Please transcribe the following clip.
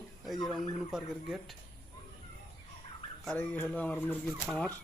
এই যে রংধনু পার্কের গেট, আর এই হলো আমার মুরগির খামার।